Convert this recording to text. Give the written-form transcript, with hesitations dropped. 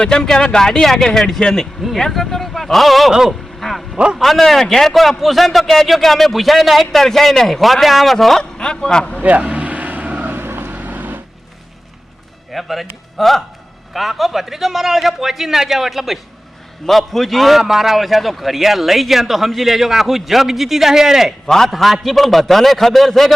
કેમ કે હવે ગાડી આગળ હેડ છે નહીં. ઘેર જતો રહું પાછો. હો હો. હો. અને ઘેર કોઈ પૂછે ને તો કહેજો કે અમે ભૂસાય નહીં, તરસાય નહીં, હોતે આવે છો હો. હા, કોઈ હા. એ. હે ભરતજી. હા. કાકો ભત્રીજો મારા ઓળખે પહોંચી ના જાવ એટલે બસ. મફુજી. આ મારા ઓળખે તો ઘડિયાળ લઈ ગયા ને તો સમજી લેજો કે આખું જગ જીતી જાય યારે. વાત સાચી, પણ બધાને ખબર છે કે.